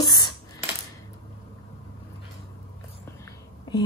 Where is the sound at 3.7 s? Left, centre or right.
Centre.